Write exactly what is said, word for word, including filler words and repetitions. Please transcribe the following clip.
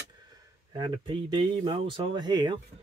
And the P B mouse over here.